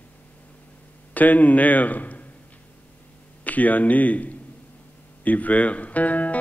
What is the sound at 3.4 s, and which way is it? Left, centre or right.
Speech, left.